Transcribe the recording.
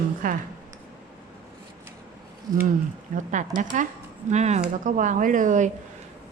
ค่ะ เราตัดนะคะ เราก็วางไว้เลย